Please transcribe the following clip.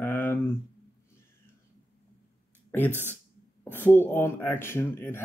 And it's full on action. It